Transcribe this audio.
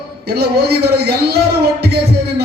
ಎಲ್ಲ ಹೋಗಿದ್ದಾರೆ. ಎಲ್ಲರೂ ಒಟ್ಟಿಗೆ ಸೇರಿ.